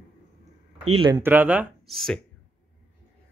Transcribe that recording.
Y la entrada C.